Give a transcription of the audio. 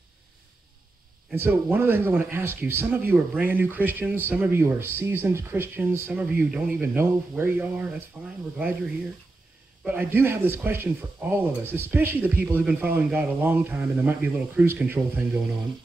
And so one of the things I want to ask you, some of you are brand new Christians, some of you are seasoned Christians, some of you don't even know where you are. That's fine. We're glad you're here. But I do have this question for all of us, especially the people who've been following God a long time and there might be a little cruise control thing going on.